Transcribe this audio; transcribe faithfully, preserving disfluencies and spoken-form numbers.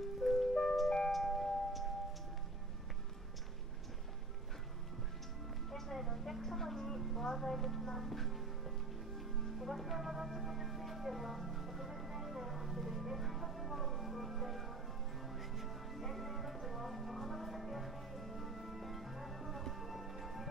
園内のお客様にご案内いたします。東山動植物園では、植物園内を走る園内バスを運行しています。園内バスはお花畑を経由し、